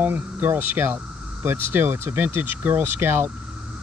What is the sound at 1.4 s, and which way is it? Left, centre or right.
Speech, right.